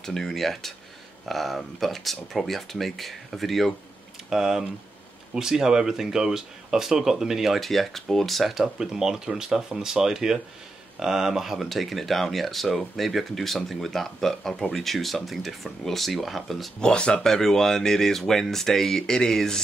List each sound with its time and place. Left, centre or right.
0.0 s speech: centre
4.3 s speech: centre
7.6 s speech: centre
8.7 s speech: centre
16.8 s speech: left
17.3 s speech: centre